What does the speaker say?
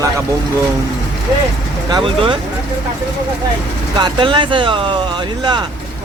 का बोम बोम. काय बोलतोय? कातल नाही अनिलदा.